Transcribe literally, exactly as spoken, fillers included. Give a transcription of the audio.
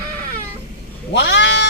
Wow!